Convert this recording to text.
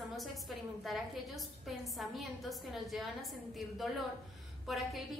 A experimentar aquellos pensamientos que nos llevan a sentir dolor por aquel